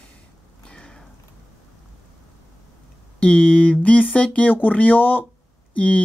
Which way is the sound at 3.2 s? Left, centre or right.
Left.